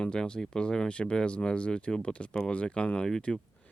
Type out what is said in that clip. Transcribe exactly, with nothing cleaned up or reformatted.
Oglądających i pozdrawiam siebie z YouTube, bo też prowadzę kanał na YouTube.